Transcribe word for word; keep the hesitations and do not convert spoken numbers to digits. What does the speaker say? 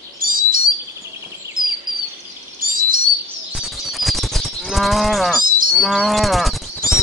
(no speech)